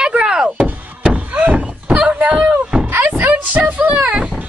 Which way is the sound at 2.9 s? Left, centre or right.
Right.